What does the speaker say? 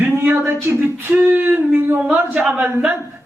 Dünyadaki bütün milyonlarca amelinden.